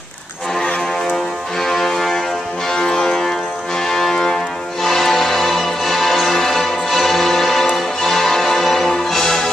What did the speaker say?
(no speech)